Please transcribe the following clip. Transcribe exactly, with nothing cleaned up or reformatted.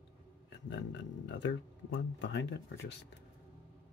And then another one behind it, or just...